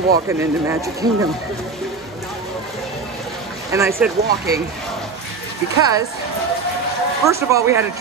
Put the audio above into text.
Walking into Magic Kingdom. And I said walking because, first of all, we had to